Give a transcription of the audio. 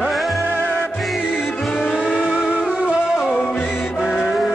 Be blue, oh, Weaver.